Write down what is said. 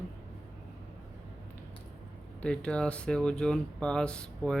তো এটা আছে ওজন 5.